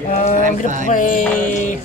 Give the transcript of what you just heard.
I'm gonna play.